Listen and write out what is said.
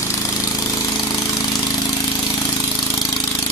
(no speech)